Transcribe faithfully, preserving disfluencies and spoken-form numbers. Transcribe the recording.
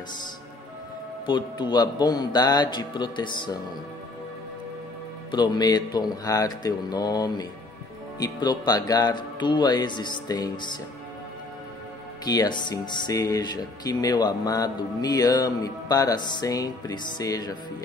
Por tua bondade e proteção. Prometo honrar teu nome e propagar tua existência. Que assim seja, que meu amado me ame para sempre, seja fiel.